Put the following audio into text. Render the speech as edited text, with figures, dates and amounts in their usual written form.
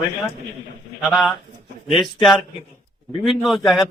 তারা রেজিস্টার বিভিন্ন জায়গা।